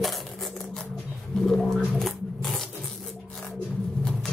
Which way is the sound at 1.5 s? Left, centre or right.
Centre.